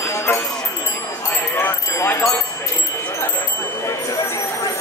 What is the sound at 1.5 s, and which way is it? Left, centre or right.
Jingle bell, left.